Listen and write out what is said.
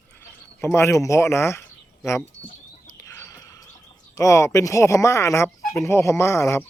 พม่าที่ผมเพาะนะครับ ก็เป็นพ่อพม่านะครับ เป็นพ่อพม่านะครับ